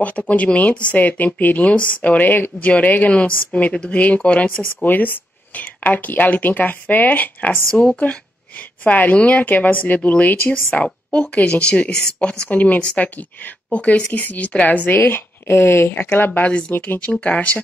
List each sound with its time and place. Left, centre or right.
0.2 s a woman's voice: left
4.8 s a woman's voice: left
10.7 s a woman's voice: left
14.9 s speech: left
15.9 s a woman's voice: left